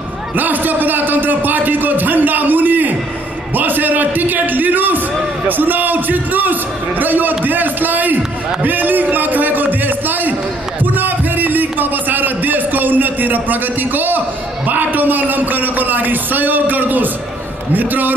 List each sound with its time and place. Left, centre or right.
0.4 s a man's voice: right
8.6 s a sound: right
14.7 s a man's voice: right